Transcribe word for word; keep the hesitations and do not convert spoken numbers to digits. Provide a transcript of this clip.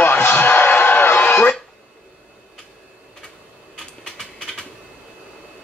Watch.